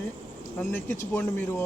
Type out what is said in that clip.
నన్ను ఎక్కించిపోండి మీరు.